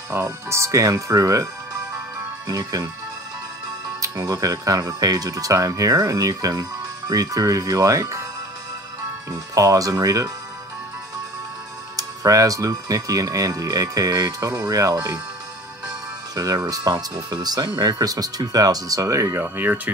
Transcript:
I'll scan through it, and you can, we'll look at it kind of a page at a time here, and you can read through it if you like. You can pause and read it. Fraz, Luke, Nikki, and Andy, aka Total Reality. So they're responsible for this thing. Merry Christmas 2000. So there you go, year